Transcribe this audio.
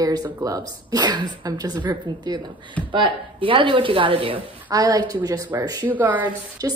Pairs of gloves because I'm just ripping through them. But you gotta do what you gotta do. I like to just wear shoe guards just